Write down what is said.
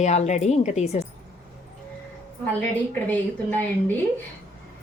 Already ఇంకా already ఇక్కడ వేగుతున్నాయండి.